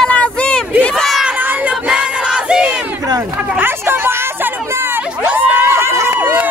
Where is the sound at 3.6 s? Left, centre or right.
Right.